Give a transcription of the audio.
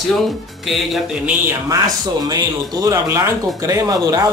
Que ella tenía, más o menos. Todo era blanco, crema, dorado.